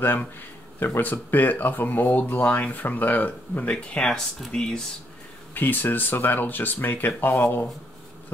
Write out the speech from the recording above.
Them. There was a bit of a mold line from when they cast these pieces, so that'll just make it all.